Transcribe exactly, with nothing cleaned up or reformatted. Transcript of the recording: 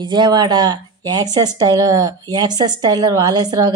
Vijayawada access tailor access tailor Valeswararao.